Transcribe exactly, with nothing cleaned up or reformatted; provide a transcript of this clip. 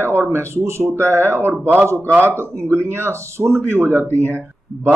और महसूस होता है और बाज़ औक़ात उंगलियां सुन्न भी हो जाती हैं।